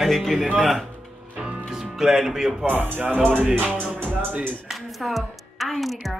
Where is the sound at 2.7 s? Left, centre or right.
Right.